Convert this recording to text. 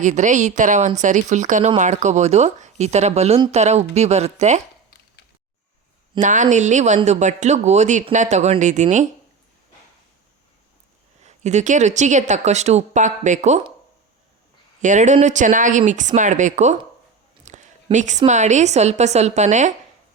ಇದ್ದರೆ ಈ ಥರ ಒಂದು ಸರಿ ಫುಲ್ಕನೂ ಮಾಡ್ಕೋಬೋದು. ಈ ಥರ ಬಲೂನ್ ಥರ ಉಬ್ಬಿ ಬರುತ್ತೆ. ನಾನಿಲ್ಲಿ ಒಂದು ಬಟ್ಲು ಗೋಧಿ ಹಿಟ್ಟನ್ನ ತಗೊಂಡಿದ್ದೀನಿ. ಇದಕ್ಕೆ ರುಚಿಗೆ ತಕ್ಕಷ್ಟು ಉಪ್ಪು ಹಾಕಬೇಕು. ಎರಡನ್ನೂ ಚೆನ್ನಾಗಿ ಮಿಕ್ಸ್ ಮಾಡಬೇಕು. ಮಿಕ್ಸ್ ಮಾಡಿ ಸ್ವಲ್ಪ ಸ್ವಲ್ಪನೇ.